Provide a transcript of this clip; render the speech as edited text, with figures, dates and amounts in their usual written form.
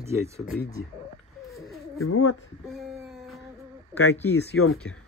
Иди отсюда, иди. Вот. Какие съемки.